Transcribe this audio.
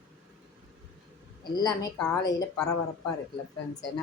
எல்லாமே காலையில் பரபரப்பாக இருக்குல்ல ஃப்ரெண்ட்ஸ். என்ன.